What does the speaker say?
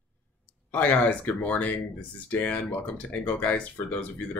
Hi guys, good morning. This is Dan. Welcome to Engelgeist. For those of you that